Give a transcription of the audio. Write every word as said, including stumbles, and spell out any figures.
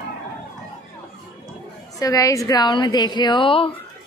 So guys ground में देख रहे हो।